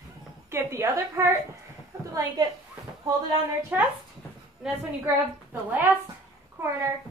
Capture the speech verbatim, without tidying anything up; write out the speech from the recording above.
Get the other part of the blanket, hold it on their chest, and that's when you grab the last corner.